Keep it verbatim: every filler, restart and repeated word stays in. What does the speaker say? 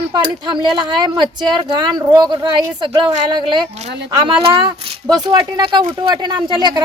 पाणी थांबलेलं आहे. मच्छर, घाण, रोग राई सगळं व्हायला लागलंय. आम्हाला बसू वाटेना का उठू वाटेना आमच्या लेकरा.